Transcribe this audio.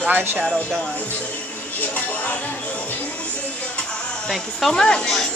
Eyeshadow done. Thank you so much.